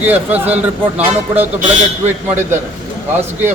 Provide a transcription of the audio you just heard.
FSL report ನಾನು ಕೂಡ ಇವತ್ತು ಬೆಳಗ್ಗೆ ಟ್ವೀಟ್ ಮಾಡಿದ್ದೇನೆ. ಖಾಸಗಿ.